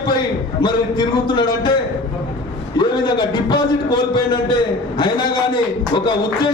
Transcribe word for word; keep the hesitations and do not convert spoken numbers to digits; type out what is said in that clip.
మరి తిరుగుతున్నాడంటే, ఏ విధంగా డిపాజిట్ కోల్పోయిందంటే, అయినా కానీ ఒక ఉద్దేశం.